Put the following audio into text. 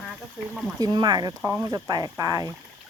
ก็ซื้อมาใหม่ กินมากเดี๋ยวท้องมันจะแตกตาย